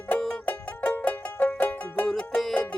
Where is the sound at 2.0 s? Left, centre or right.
Centre.